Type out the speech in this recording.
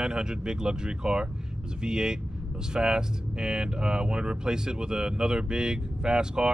900, big luxury car. It was a V8, it was fast, and I wanted to replace it with another big, fast car.